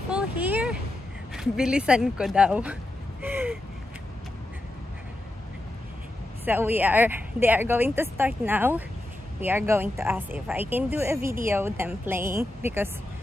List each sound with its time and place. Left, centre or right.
0.1 s a sound: centre
1.3 s speech: centre
6.4 s a woman's voice: centre